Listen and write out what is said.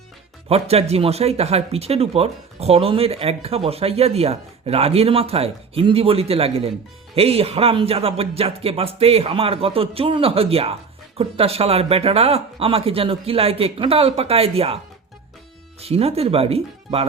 ভট্টাচার্য মশাই তাহার পিঠের উপর খড়মের একঘা বসাইয়া দিয়া রাগের মাথায় হিন্দি বলিতে লাগিলেন, হেই হারামজাদা বজ্জাতকে বাস্তে আমার গত চূর্ণ হয়ে গিয়া, খুট্টা শালার বেটারা আমাকে যেন কিলায়কে কাঁটাল পাকায় দিয়া। শ্রীনাথের বাড়ি।